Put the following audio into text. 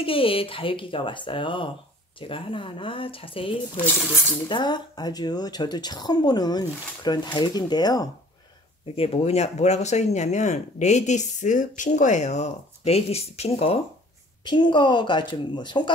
세 개의 다육이가 왔어요. 제가 하나하나 자세히 보여드리겠습니다. 아주 저도 처음 보는 그런 다육인데요. 이게 뭐라고 써있냐면 ladies finger예요. Ladies finger. Finger가 좀 뭐 손가락.